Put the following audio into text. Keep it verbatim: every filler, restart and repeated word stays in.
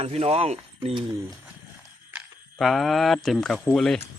พี่น้องนี่ ปลาเต็มกระคุเลย